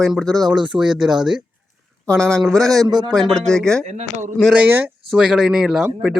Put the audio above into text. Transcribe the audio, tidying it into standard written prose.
பயன்படுத்துறது அவ்வளவு சுவையை தராது. ஆனால் நாங்கள் விறகை பயன்படுத்திக்க நிறைய சுவைகளை எல்லாம் பெற்று.